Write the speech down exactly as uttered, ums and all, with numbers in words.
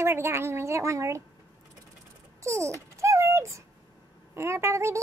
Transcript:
Word we got anyways. We got one word. T. Two words. And that'll probably be